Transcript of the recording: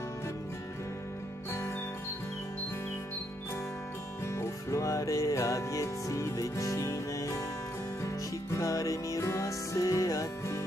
O floare a vieții vecine și care miroase a tine.